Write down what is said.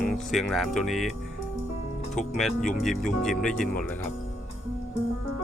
เสียงแหลมตัวนี้ ทุกเม็ดยุมยิมยุมยิมได้ยินหมดเลยครับ